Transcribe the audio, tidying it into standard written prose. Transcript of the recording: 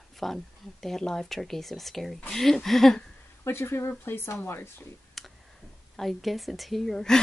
Fun. They had live turkeys. It was scary. What's your favorite place on Water Street? I guess it's here.